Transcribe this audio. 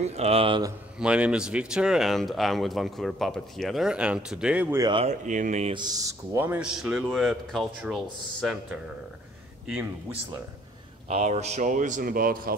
My name is Victor and I'm with Vancouver Puppet Theatre, and today we are in the Squamish Lillooet Cultural Center in Whistler. Our show is in about half